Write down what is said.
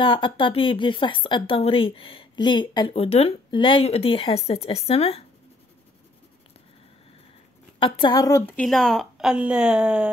الطبيب للفحص الدوري للأذن لا يؤذي حاسة السمع. التعرض إلى.